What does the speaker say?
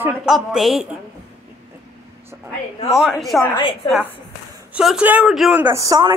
Update. Sonic. So today we're doing a Sonic.